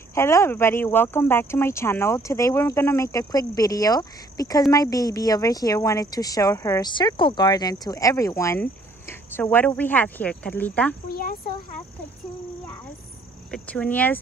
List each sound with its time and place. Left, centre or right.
0.1 s speech: centre
11.1 s speech: left
13.5 s speech: centre